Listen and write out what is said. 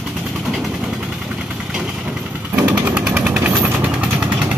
(no speech)